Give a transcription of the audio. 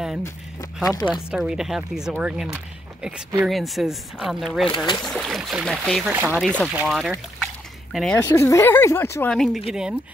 And how blessed are we to have these Oregon experiences on the rivers, which are my favorite bodies of water. And Asher's very much wanting to get in.